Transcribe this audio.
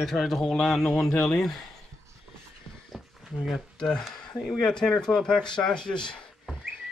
I tried to hold on to one tail in. We got, I think we got 10 or 12 packs of sausages.